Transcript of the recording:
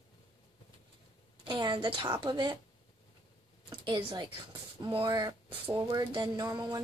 And the top of it is like more forward than normal one.